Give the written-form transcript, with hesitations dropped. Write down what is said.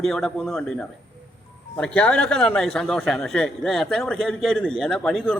എവിടെ പോകുന്നു കണ്ടു അറിയാം. പ്രഖ്യാപനമൊക്കെ നന്നായി, സന്തോഷമാണ്. പക്ഷേ ഇത് നേരത്തെ പ്രഖ്യാപിക്കായിരുന്നില്ലേ? എന്നാൽ പണി തീർന്നു.